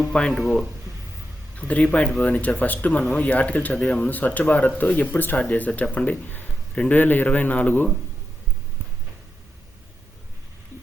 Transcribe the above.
2.0, 3.0 అని ఇచ్చారు. ఫస్ట్ మనం ఈ ఆర్టికల్ చదివే ముందు స్వచ్ఛ భారత్ ఎప్పుడు స్టార్ట్ చేశారు చెప్పండి? 2024.